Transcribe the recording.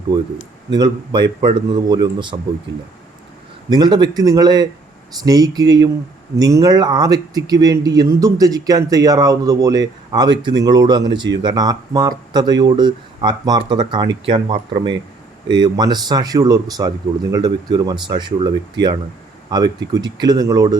പോയത്. നിങ്ങൾ ഭയപ്പെടുന്നത് പോലെ ഒന്നും സംഭവിക്കില്ല. നിങ്ങളുടെ വ്യക്തി നിങ്ങളെ സ്നേഹിക്കുകയും നിങ്ങൾ ആ വ്യക്തിക്ക് വേണ്ടി എന്തും ത്യജിക്കാൻ തയ്യാറാവുന്നത് പോലെ ആ വ്യക്തി നിങ്ങളോട് അങ്ങനെ ചെയ്യും. കാരണം ആത്മാർത്ഥതയോട് ആത്മാർത്ഥത കാണിക്കാൻ മാത്രമേ മനസ്സാക്ഷിയുള്ളവർക്ക് സാധിക്കുകയുള്ളൂ. നിങ്ങളുടെ വ്യക്തി ഒരു മനസ്സാക്ഷിയുള്ള വ്യക്തിയാണ്. ആ വ്യക്തിക്ക് ഒരിക്കലും നിങ്ങളോട്